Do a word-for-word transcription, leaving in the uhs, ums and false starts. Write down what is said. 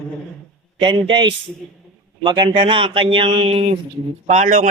ten days. Maganda na ang kanyang palong.